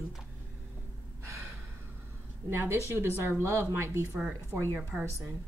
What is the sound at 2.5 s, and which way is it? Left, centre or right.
A woman's voice, right.